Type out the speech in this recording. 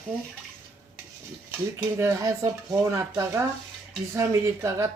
이렇게 이제 해서 부어놨다가 2, 3일 있다가.